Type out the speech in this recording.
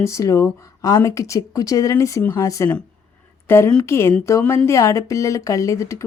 మనసులో ఆమెకి చెక్కు చెదరని సింహాసనం. తరుణ్కి ఎంతోమంది ఆడపిల్లలు కళ్ళెదుటికి.